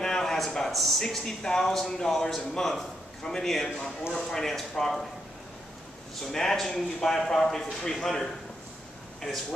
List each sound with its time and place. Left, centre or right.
0.0 s a sound: centre
0.7 s speech: centre
6.3 s speech: centre